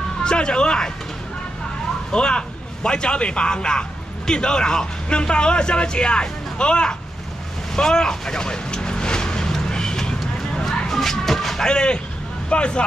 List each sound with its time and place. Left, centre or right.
0.2 s speech: left
2.1 s speech: left
7.7 s vehicle: centre
10.6 s a sound: centre
11.7 s speech: left